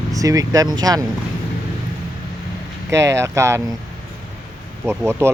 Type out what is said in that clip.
Civic Dimension แก้อาการ ปวดหัวตัว